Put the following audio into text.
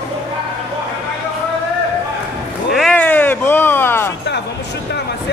Ei, boa! Vamos chutar, Marcelo.